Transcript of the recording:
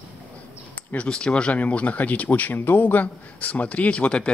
Между стеллажами можно ходить очень долго, смотреть. Вот опять.